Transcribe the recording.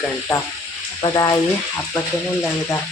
കേട്ടോ. അപ്പോൾ അതായി അപ്പത്തിനുള്ളതാ.